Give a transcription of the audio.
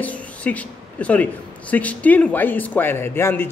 16y square है, ध्यान दीजिए।